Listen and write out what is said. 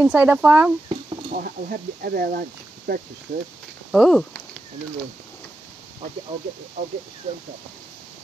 Inside the farm? I'll have our lunch, breakfast first, Oh. and then I'll get the strength up.